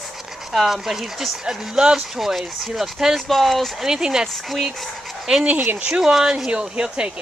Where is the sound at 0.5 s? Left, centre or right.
Centre.